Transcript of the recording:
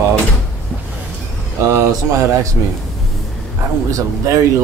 Somebody had asked me, it's a very